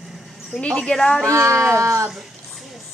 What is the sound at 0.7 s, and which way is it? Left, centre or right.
Speech, centre.